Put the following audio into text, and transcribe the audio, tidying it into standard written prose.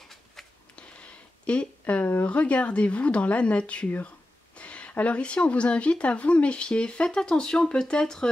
Et regardez-vous dans la nature. Alors ici, on vous invite à vous méfier. Faites attention peut-être.